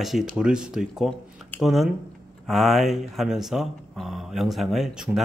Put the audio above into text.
다시 돌릴 수도 있고 또는 I 하면서 영상을 중단.